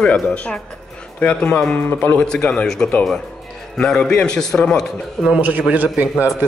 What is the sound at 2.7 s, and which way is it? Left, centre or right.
A woman's voice, centre.